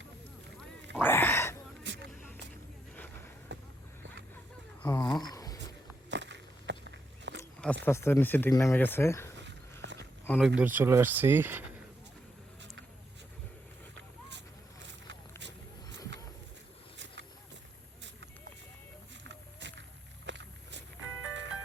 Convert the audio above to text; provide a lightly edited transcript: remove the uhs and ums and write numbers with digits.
হ্যাঁ, আস্তে আস্তে নিচের দিক নেমে গেছে, অনেক দূর চলে আসছি।